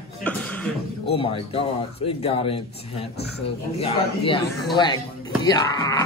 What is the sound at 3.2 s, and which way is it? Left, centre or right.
Speech, left.